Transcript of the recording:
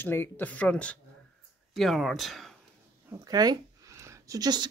The front yard. Okay, so just to